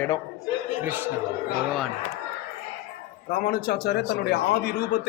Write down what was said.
இடம். கிருஷ்ணா பகவான். ராமானுஜாச்சாரியர் தன்னுடைய ஆதி ரூபத்தை.